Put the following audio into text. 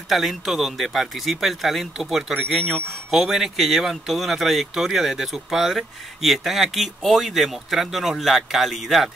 Talento, donde participa el talento puertorriqueño, jóvenes que llevan toda una trayectoria desde sus padres y están aquí hoy demostrándonos la calidad.